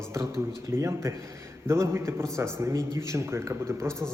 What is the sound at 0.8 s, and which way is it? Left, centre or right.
Speech, right.